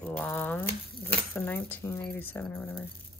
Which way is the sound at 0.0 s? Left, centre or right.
Centre.